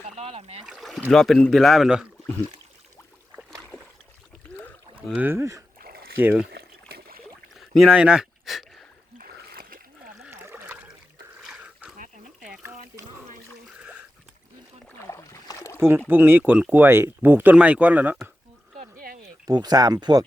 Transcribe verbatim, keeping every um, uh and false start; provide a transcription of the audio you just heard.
ก็รอละแม่ รอเป็นเวลาแมันบ่ เออเจ๋ง นี่นายนะ มาแต่มันแตกก่อนติมันมาอยู่ ยืนก้นกล้วยติ พรุ่งพรุ่งนี้กลกล้วยปลูกต้นไม้ก่อนแล้วเนาะ ปลูกต้นอีหยังอีก ปลูกสามพวก